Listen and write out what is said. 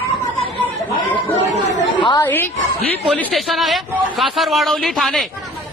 हा, ही police station आहे, कासारवडवली, ठाणे.